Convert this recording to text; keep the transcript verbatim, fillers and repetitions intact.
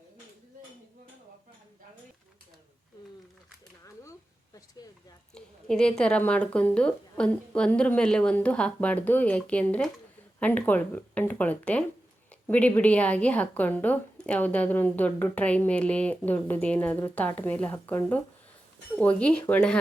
ಇದೇ ಥರ ಮಾಡ್ಕೊಂಡು ಒಂದು ಒಂದ್ರ ಮೇಲೆ ಒಂದು ಹಾಕಬಾರ್ದು, ಯಾಕೆ ಅಂದರೆ ಅಂಟ್ಕೊಳ್ ಅಂಟ್ಕೊಳ್ಳುತ್ತೆ. ಬಿಡಿ ಬಿಡಿಯಾಗಿ ಹಾಕ್ಕೊಂಡು ಯಾವುದಾದ್ರೂ ಒಂದು ದೊಡ್ಡ ಟ್ರೈ ಮೇಲೆ, ದೊಡ್ಡದೇನಾದರೂ ತಾಟ್ ಮೇಲೆ ಹಾಕ್ಕೊಂಡು ಹೋಗಿ ಒಣ.